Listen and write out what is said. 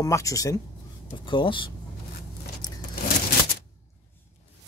Mattressing, of course.